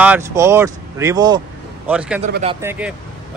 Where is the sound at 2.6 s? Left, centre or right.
Centre.